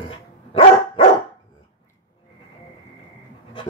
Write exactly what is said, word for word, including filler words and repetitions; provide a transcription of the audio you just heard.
(no speech)